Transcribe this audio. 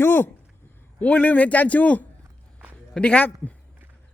ชู อุ้ยลืมเห็นจานชู สวัสดีครับ